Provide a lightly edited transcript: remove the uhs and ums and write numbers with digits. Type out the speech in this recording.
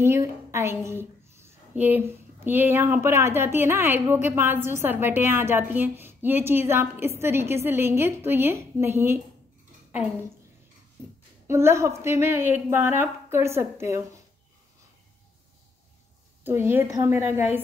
आएंगी। ये यहाँ पर आ जाती है ना आईब्रो के पास जो सरबटें आ जाती हैं, ये चीज़ आप इस तरीके से लेंगे तो ये नहीं आएंगी। मतलब हफ्ते में एक बार आप कर सकते हो। तो ये था मेरा गाइस।